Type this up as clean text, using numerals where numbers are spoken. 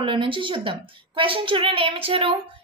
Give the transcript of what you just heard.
నుంచి చూద్దాం. క్వశ్చన్ చూడండి, ఏమిచ్చారు?